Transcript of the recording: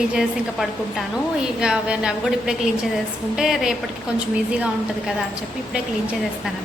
చేసి ఇంకా పడుకుంటాను. ఇక అవి కూడా ఇప్పుడే క్లీన్ చేసేసుకుంటే రేపటికి కొంచెం ఈజీగా ఉంటుంది కదా అని చెప్పి ఇప్పుడే క్లీన్ చేసేస్తాను.